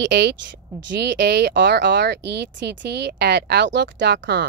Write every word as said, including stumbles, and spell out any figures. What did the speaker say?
H G A R R E T T at outlook dot com.